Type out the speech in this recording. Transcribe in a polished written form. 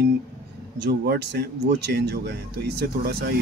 जो वर्ड्स हैं वो चेंज हो गए हैं, तो इससे थोड़ा सा।